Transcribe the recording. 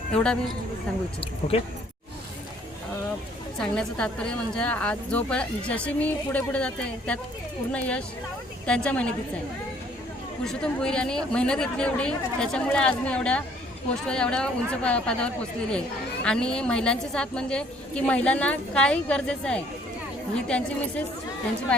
एवढा मी सांगू इच्छिते. ओके. सांगण्याचं तात्पर्य म्हणजे आज जशी मी पुढे पुढे जाते, त्यात पूर्ण यश त्यांच्या मेहनतीचं आहे. पुरुषोत्तम भोईर यांनी मेहनत घेतली एवढी, त्याच्यामुळे आज मी एवढ्या पोस्टवर, एवढ्या उंच पदावर पोचलेली आहे. आणि महिलांची साथ म्हणजे की महिलांना काय गरजेचं आहे, ही त्यांची मिसेस, त्यांची.